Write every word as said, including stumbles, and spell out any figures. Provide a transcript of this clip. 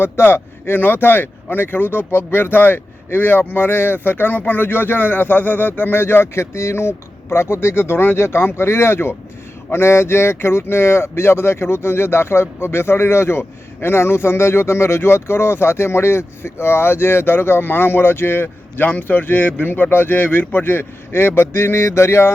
વધતા એ ન થાય અને ખેડૂતો પગભેર થાય એવી અમારે સરકારમાં પણ રજૂઆત છે. અને સાથે સાથે તમે જે આ ખેતીનું પ્રાકૃતિક ધોરણે જે કામ કરી રહ્યા છો અને જે ખેડૂતને, બીજા બધા ખેડૂતને જે દાખલા બેસાડી રહ્યા છો, એના અનુસંધાને જો તમે રજૂઆત કરો, સાથે મળી આ જે ધારો કે માણામોરા છે, જામસર છે, ભીમકટા છે, વીરપર છે, એ બધીની દરિયા.